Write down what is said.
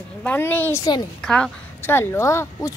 बन्नी इसे नहीं खाओ, चलो। उस।